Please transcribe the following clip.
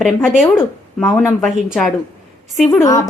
బ్రహ్మదేవుడు మౌనం వహించాడు. శివుడు.